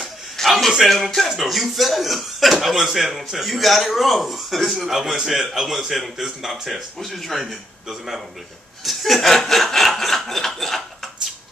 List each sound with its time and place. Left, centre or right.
0.0 s a sound: centre
1.3 s a man's voice: centre
8.8 s snicker: centre